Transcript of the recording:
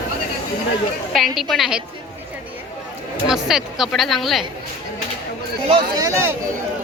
Panty पण आहेत, मस्त आहेत, कपडा चांगला आहे.